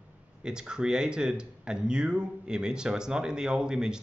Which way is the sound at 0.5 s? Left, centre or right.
Centre.